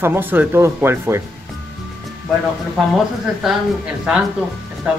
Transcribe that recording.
Famoso de todos, ¿cuál fue? Bueno, los famosos están El Santo, está